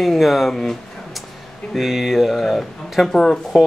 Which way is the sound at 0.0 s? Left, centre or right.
Centre.